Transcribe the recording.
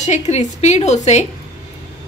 असे क्रिस्पी डोसे.